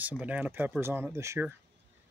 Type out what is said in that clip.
Some banana peppers on it this year.